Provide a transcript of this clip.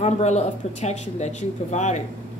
Umbrella of protection that you provided.